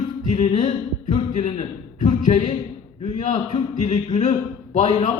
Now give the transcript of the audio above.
Dilini, Türkçeyi Dünya Türk Dili Günü bayramı.